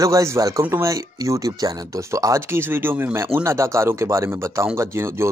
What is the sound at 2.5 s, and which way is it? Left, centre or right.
Speech, right.